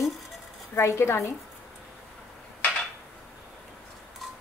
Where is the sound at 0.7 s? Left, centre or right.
Left.